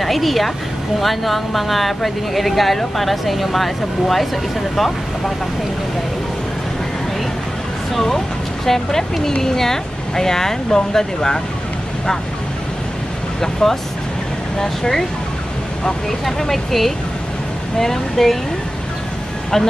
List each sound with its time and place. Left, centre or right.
0.0 s a woman's voice: centre
7.9 s speech: centre
13.4 s speech: centre